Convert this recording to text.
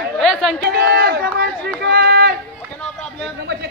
ए संकेत.